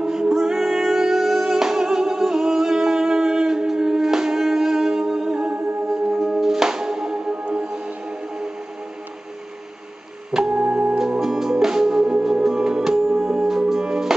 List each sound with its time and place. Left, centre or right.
0.0 s music: centre
6.1 s music: centre
10.5 s music: right
11.0 s music: centre
13.5 s music: centre